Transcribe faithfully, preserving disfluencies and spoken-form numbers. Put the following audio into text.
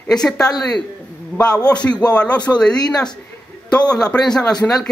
Ese tal baboso y guabaloso de Dinas, toda la prensa nacional que